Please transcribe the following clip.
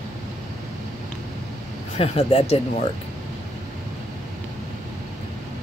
That didn't work.